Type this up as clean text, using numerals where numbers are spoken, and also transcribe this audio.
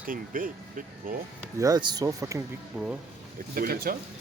Fucking big, big bro. Yeah, it's so fucking big, bro. It will.